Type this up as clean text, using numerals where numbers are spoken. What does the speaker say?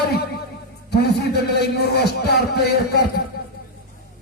ತುಳಸಿ ತಂಡದ ಇನ್ನೋರ್ವ star player Karthik.